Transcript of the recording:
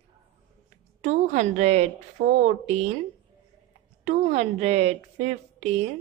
214, 215.